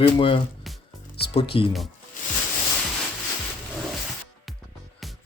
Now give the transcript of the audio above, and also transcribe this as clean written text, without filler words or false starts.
Спокійно.